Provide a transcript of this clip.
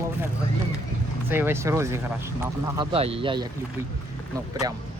Головне, за чим цей весь розіграш. Нагадаю, я як любий, ну прям.